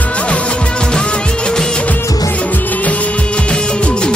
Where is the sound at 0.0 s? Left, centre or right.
Left.